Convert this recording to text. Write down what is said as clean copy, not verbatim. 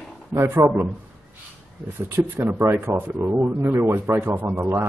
No problem. If the chip's going to break off, it will nearly always break off on the last.